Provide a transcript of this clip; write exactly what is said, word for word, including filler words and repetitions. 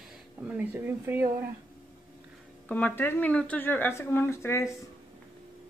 Amaneció bien frío ahora. Como a tres minutos, yo hace como unos tres.